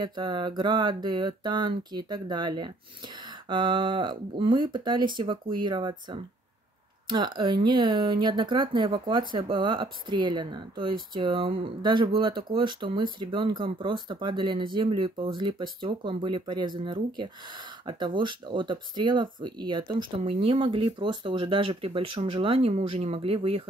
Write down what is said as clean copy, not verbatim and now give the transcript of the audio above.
Это грады, танки и так далее. Мы пытались эвакуироваться. Неоднократно эвакуация была обстреляна. То есть даже было такое, что мы с ребенком просто падали на землю и ползли по стеклам, были порезаны руки от обстрелов и о том, что мы не могли просто уже даже при большом желании мы уже не могли выехать.